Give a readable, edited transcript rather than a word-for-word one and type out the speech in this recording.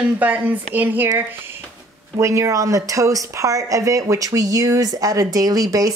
Buttons in here when you're on the toast part of it, which we use at a daily basis.